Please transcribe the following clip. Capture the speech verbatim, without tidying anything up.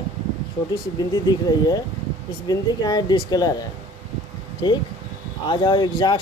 छोटी सी बिंदी दिख रही है, इस बिंदी के यहाँ डिस्कलर है, ठीक। आ जाओ एग्जैक्ट।